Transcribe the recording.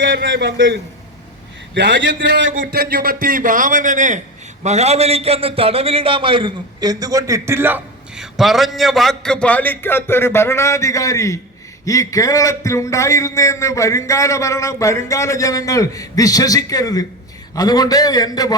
വന്നിരുന്നു. രാജ്യദ്രോഹ കുറ്റം ചുമത്തി വാമനനെ മഹാബലിക്കന്ന് തടവിലിടാമായിരുന്നു. എന്തുകൊണ്ടിട്ടില്ല? പറഞ്ഞ വാക്ക് പാലിക്കാത്തൊരു ഭരണാധികാരി ഈ കേരളത്തിൽ ഉണ്ടായിരുന്നെന്ന് വരുംകാല ജനങ്ങൾ വിശ്വസിക്കരുത്. അതുകൊണ്ട് എന്റെ